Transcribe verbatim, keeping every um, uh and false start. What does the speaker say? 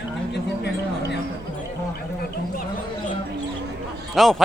เอ้า